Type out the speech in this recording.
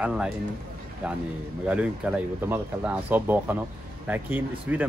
Jecelnahay in yani magaalooyin kale iyo wadamada kale dhan aan soo booqano, laakiin Sweden.